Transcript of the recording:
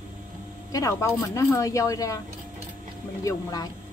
Cái đầu bâu mình nó hơi dôi ra, mình dùng lại.